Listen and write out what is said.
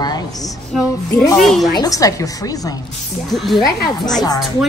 Rice. So did I have rice? Looks like you're freezing. Did I have rice?